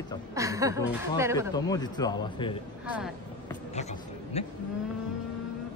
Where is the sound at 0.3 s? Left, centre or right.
Centre.